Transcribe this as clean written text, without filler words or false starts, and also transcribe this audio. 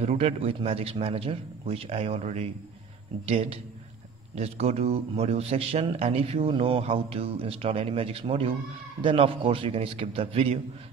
Rooted with Magisk Manager, which I already did. Just go to module section, and if you know how to install any Magisk module, then of course you can skip the video.